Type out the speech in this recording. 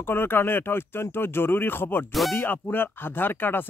সকলৰ কাৰণে এটা অত্যন্ত জৰুৰী খবৰ। যদি আপোনাৰ আধাৰ কাৰ্ড আছে।